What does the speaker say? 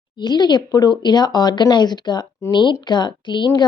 ఇల్లు ఎప్పుడు ఇలా ఆర్గనైజ్డ్గా, నీట్గా, క్లీన్గా.